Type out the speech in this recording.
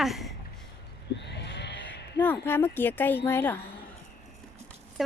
น้องพามาเกียไก่อีกไหมเหรอ